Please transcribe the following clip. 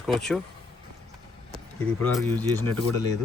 కోవచ్చు. ఇది ఇప్పటివరకు యూజ్ చేసినట్టు కూడా లేదు.